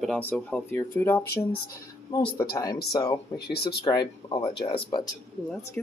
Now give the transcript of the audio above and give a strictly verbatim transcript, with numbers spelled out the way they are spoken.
But also healthier food options most of the time. So make sure you subscribe, all that jazz. But let's get